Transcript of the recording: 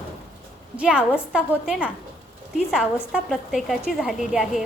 जी अवस्था होते ना, तीच अवस्था प्रत्येकाची झालेली आहे.